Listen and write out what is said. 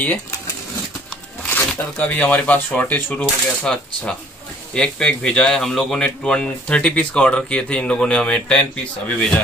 ये फिल्टर का भी हमारे पास शॉर्टेज शुरू हो गया था। अच्छा, एक पैक भेजा है हम लोगों ने, 30 पीस का ऑर्डर किए थे, इन लोगों ने हमें 10 पीस अभी भेजा।